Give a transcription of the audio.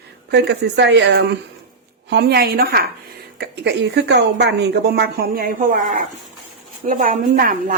เพิ่นก็สิใส่ หอมใหญ่เนาะค่ะ ก็อีกคือเก่าบ้านนี้ก็บ่มักหอมใหญ่เพราะว่า ระบามันน้ำหล